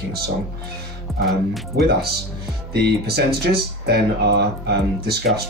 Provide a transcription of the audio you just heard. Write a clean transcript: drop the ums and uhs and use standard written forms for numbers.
Song with us. The percentages then are discussed.